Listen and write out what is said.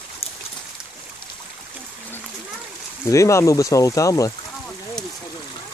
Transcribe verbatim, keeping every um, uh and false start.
Kde ji máme vůbec malou? Tamhle.